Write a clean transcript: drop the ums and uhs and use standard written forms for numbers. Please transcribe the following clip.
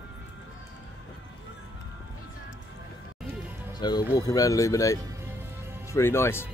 So we're walking around Luminate. It's really nice.